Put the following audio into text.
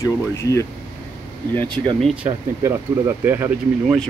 Geologia. E antigamente a temperatura da Terra era de milhões de